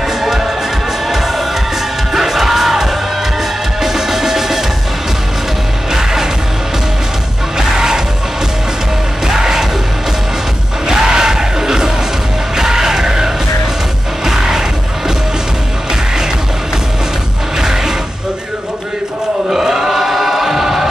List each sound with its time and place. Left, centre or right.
0.2 s music: centre
7.5 s music: centre
9.3 s music: centre
10.9 s music: right
17.6 s music: centre
19.5 s choir: centre